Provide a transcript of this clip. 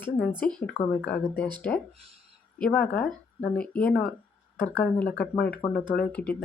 ನೆನೆಸಿ ಇಟ್ಕೋಬೇಕಾಗುತ್ತೆ ಅಷ್ಟೇ. ಇವಾಗ ನಾನು ಏನು ತರಕಾರಿನೆಲ್ಲ ಕಟ್ ಮಾಡಿ ಇಟ್ಕೊಂಡು ತೊಳೆಯೋಕ್ಕಿಟ್ಟಿದ್ದೆ.